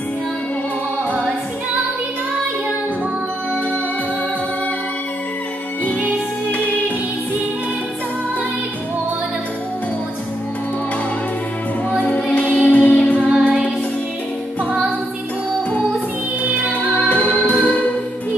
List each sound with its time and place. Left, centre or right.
12.0 s music: left
13.4 s music: right
17.0 s music: left